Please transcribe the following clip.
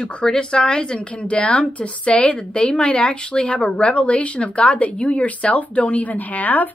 To criticize and condemn, to say that they might actually have a revelation of God that you yourself don't even have.